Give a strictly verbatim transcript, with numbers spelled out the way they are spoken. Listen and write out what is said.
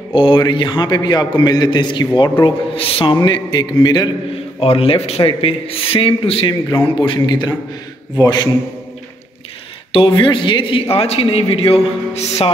और यहाँ पे भी आपको मिल जाते हैं इसकी वार्डरोब, सामने एक मिरर और लेफ़्ट साइड पे same to same ground portion की तरह वॉशरूम। तो व्यूअर्स, ये थी आज की नई वीडियो।